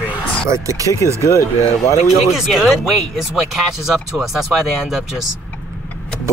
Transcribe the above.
Like, the kick is good, man. Why do we always... The kick is good. The weight is what catches up to us. That's why they end up just...